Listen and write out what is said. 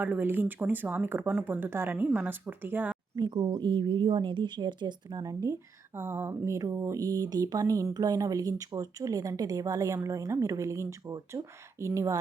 వాళ్ళు వెలిగించుకొని స్వామి కృపను పొందుతారని మనస్ఫూర్తిగా మీకు ఈ వీడియో అనేది షేర్ చేస్తున్నానండి. మీరు ఈ దీపాన్ని ఇంట్లో అయినా వెలిగించుకోవచ్చు, లేదంటే దేవాలయంలో అయినా మీరు వెలిగించుకోవచ్చు. ఇన్ని.